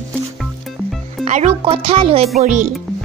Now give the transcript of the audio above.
আৰু কঁঠাল হৈ পৰিল।